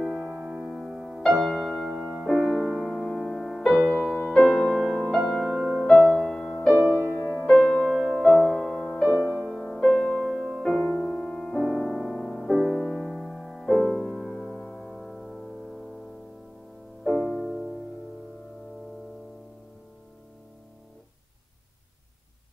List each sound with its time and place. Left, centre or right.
0.0 s music: centre
4.2 s music: centre
4.5 s music: centre
5.9 s music: centre
6.9 s music: left
7.8 s music: centre
9.1 s music: centre
9.6 s music: centre
11.6 s music: centre
11.9 s music: centre
12.4 s music: centre
12.7 s music: centre
17.0 s music: centre